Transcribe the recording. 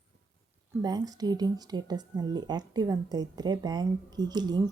Bank seeding ಸ್ಟೇಟಸ್ನಲ್ಲಿ active ಅಂತ ಇದ್ದರೆ ಬ್ಯಾಂಕಿಗೆ ಲಿಂಕ್.